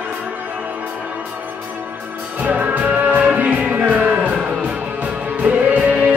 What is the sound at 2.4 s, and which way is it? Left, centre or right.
Music, right.